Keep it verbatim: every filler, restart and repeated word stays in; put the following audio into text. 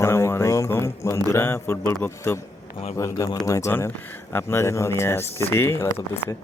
আসসালামু আলাইকুম বন্ধুরা, ফুটবল ভক্ত আমার বন্ধু বান্ধবগণ, আপনার জন্য নিয়ে আসছি। খেলা চলতেছে।